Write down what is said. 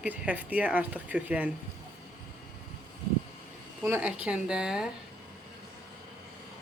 Bir həftəyə artıq köklənib. Bunu əkəndə.